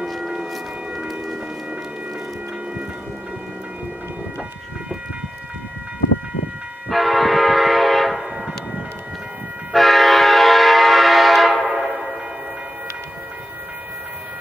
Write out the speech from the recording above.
(no speech)